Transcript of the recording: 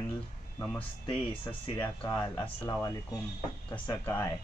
नमस्ते, सत श्री अकाल, अस्सलाम वालेकुम, कसं काय?